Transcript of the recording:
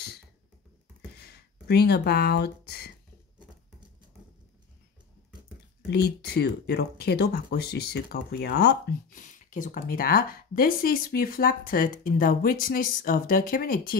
Bring about, lead to 이렇게도 바꿀 수 있을 거고요. 계속 갑니다. This is reflected in the richness of the community.